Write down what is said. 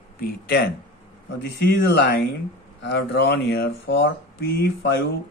P10. Now this is a line I have drawn here for P5.